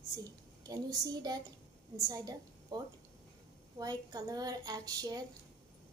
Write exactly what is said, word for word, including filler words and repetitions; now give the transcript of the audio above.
See, can you see that inside the pot? White color, eggshell.